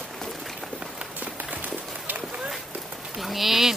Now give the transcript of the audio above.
Dingin.